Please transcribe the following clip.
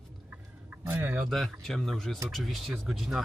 No ja jadę, ciemno już jest oczywiście, jest godzina.